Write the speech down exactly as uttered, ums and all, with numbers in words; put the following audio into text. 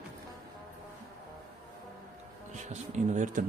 Сейчас инвертор.